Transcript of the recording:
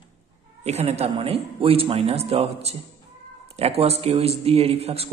এখানে তার মানে OH মাইনাস দেওয়া হচ্ছে। অ্যাকোয়াস KOH দিয়ে রিফ্লাক্স।